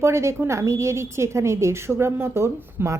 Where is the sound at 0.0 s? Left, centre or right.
Right.